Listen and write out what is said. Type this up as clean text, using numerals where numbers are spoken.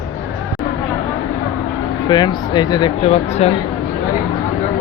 Friends, এই যে দেখতে পাচ্ছেন।